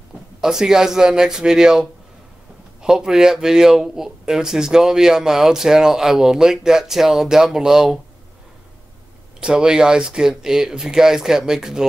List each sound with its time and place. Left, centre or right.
0.4 s speech: centre
9.4 s speech: centre